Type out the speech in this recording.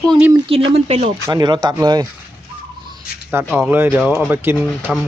พวกนี้มันกินแล้วมันไปหลบ งั้นเดี๋ยวเราตัดเลย ตัดออกเลยเดี๋ยวเอาไปกินทำ